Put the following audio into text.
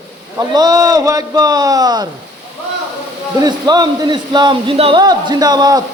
আল্লাহু আকবার। দিন ইসলাম, দিন ইসলাম, জিন্দাবাদ, জিন্দাবাদ।